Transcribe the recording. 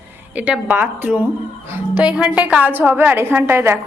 এটা বাথরুম, তো এখানটায় কাজ হবে। আর এখানটায় দেখো।